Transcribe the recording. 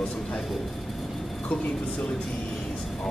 Some type of cooking facilities.